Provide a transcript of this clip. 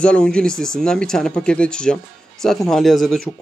Özel oyuncu listesinden bir tane paket açacağım. Zaten hali hazırda çok